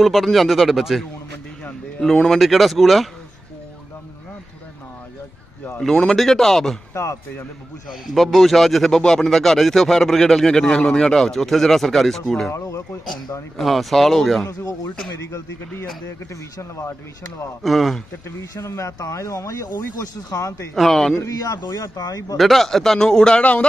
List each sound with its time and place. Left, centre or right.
0.0 s speech: centre
2.2 s speech: centre
5.8 s a man's voice: centre
6.9 s speech: left
7.9 s speech: centre
12.5 s speech: left
13.6 s speech: centre
15.1 s speech: left
17.6 s speech: centre
18.4 s speech: left
20.0 s speech: left
20.7 s speech: centre
21.9 s speech: left
22.4 s a man's voice: centre